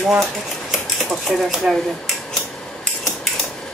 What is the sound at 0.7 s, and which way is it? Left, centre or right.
Speech, centre.